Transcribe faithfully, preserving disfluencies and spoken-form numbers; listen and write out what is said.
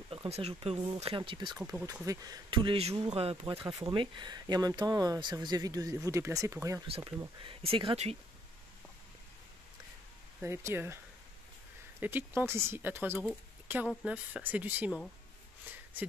Comme ça, je peux vous montrer un petit peu ce qu'on peut retrouver tous les jours pour être informé. Et en même temps, ça vous évite de vous déplacer pour rien, tout simplement. Et c'est gratuit. On a les petits, euh, les petites plantes ici à trois euros quarante-neuf. C'est du ciment. C'est